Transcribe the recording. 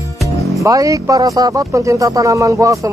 Baik para sahabat pencinta tanaman buah.